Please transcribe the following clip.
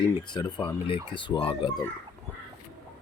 Mixed ഫാമിലേക്ക് സ്വാഗതം.